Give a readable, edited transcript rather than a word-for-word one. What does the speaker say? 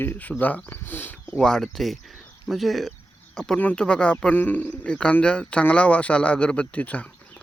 सुद्धा वाढते. म्हणजे आपण म्हणतो बघा, आपण एखाद्या चांगला वास आला अगरबत्तीचा.